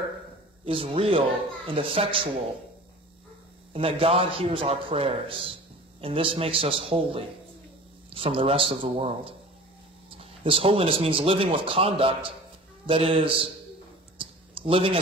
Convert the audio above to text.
Is real and effectual, and that God hears our prayers, and this makes us holy from the rest of the world. This holiness means living with conduct that is living as